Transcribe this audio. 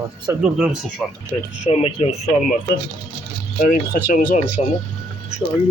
Sen durdurabilirsin şu anda. Evet, şu an makine su almakta. Herhangi bir kaçağımız var mı şu anda? Şu an.